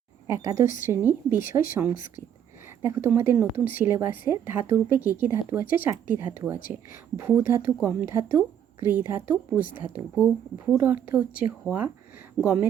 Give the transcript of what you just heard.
একাদশ শ্রেণী, বিষয় সংস্কৃত। দেখো, তোমাদের নতুন সিলেবাসে ধাতুরূপে কী কী ধাতু আছে? চারটি ধাতু আছে: ভূ ধাতু, গম ধাতু, ক্রি ধাতু, পুষ ধাতু। ভূর অর্থ হচ্ছে হওয়া, গমের।